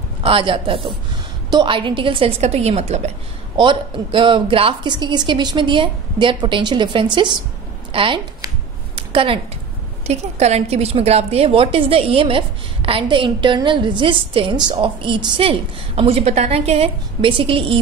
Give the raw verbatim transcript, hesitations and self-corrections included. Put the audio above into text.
आ जाता है। तो तो आइडेंटिकल सेल्स का तो ये मतलब है। और ग्राफ किसके किसके बीच में दिया है, their potential differences and current, ठीक है, करंट के बीच में ग्राफ दिया है। What is the E M F and the internal resistance of each cell. अब मुझे बताना क्या है, बेसिकली।